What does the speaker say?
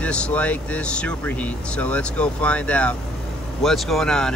Dislike this superheat. So let's go find out what's going on.